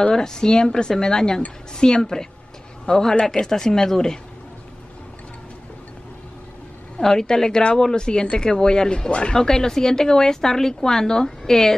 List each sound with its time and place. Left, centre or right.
0.0 s speech: centre
7.0 s speech: centre